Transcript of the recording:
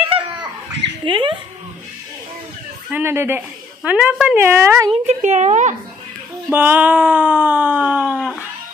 Mana Dedek? Mana apa ya? Ngintip ya. Ba.